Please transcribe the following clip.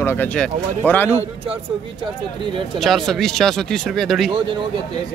थोड़ा कच्चा है। और आलू 420 430 रेट चला। 420 430 रुपये दड़ी। 2 दिन हो गए।